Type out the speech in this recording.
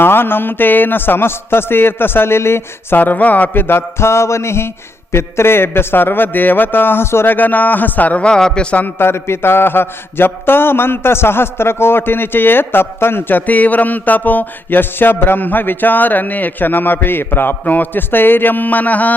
స్నానం తేన సమస్తతీర్థసలిలి సర్వాపి దత్తావనిః పిత్రేభ్య సర్వదేవతాః సురగణాః సర్వాపి సంతర్పితాః జప్తామంత సహస్రకోటి నిచయే తప్తం చ తీవ్రం తపో యస్య బ్రహ్మ విచారణే క్షణమపి ప్రాప్నోతి స్థైర్యం మనః.